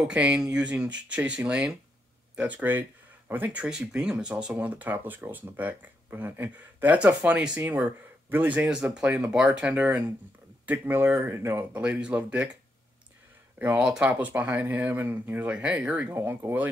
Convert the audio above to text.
Cocaine using Chasey Lane. That's great. I think Tracy Bingham is also one of the topless girls in the back. And that's a funny scene where Billy Zane is playing the bartender and Dick Miller, you know, the ladies love Dick. You know, all topless behind him, and he was like, hey, here you go, Uncle Willie.